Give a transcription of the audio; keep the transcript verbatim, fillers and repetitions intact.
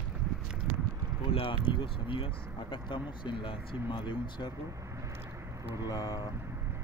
Hola amigos, amigas, acá estamos en la cima de un cerro por la